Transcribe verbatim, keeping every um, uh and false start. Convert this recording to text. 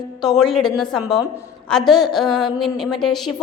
തോളിലിടുന്ന സംഭവം. അത് മറ്റേ ഷിഫോൺ.